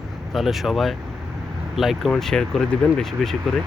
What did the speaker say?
তাহলে সবাই like comment share করে দিবেন বেশি বেশি করে।